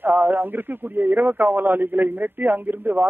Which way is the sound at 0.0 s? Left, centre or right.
Right.